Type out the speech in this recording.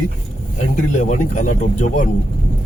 Entry લેવાની, કાલાટોપ જવાનું.